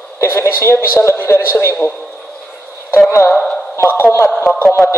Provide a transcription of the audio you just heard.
Definisinya bisa lebih dari 1000. Karena makomat-makomat.